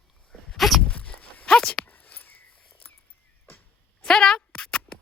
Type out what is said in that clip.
Chodź, chodź. Sera.